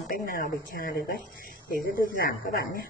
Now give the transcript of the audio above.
Cách nào để chà được đấy thì rất đơn giản các bạn nhé.